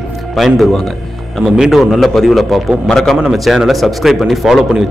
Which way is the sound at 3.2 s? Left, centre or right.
Centre.